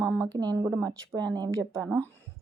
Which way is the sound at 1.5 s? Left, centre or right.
Right.